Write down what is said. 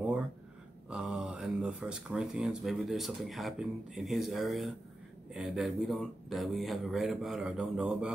More in the First Corinthians. Maybe there's something happened in his area and that we haven't read about or don't know about.